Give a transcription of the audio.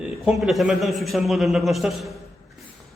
Komple temelden üst yükselme olaylarında arkadaşlar.